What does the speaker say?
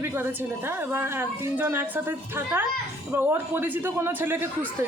করে ছেলেটা। এবার তিনজন একসাথে থাকায় এবার ওর পরিচিত কোনো ছেলেকে খুঁজতে।